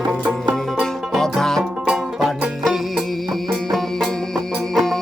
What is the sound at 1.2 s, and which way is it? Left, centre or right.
Music, centre.